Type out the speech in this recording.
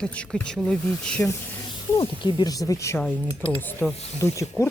Курточки чоловічі. Ну, такі більш звичайні, просто дуті.